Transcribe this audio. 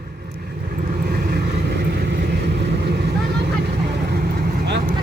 รถคันนี้ไปอะไร ฮะ